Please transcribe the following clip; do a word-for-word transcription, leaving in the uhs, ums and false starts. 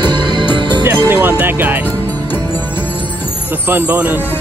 Definitely want that guy. It's a fun bonus.